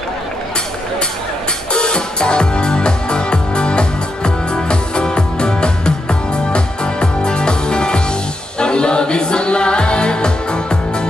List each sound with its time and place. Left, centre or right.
1.7 s music: left